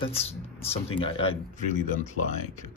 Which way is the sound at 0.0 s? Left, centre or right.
Left.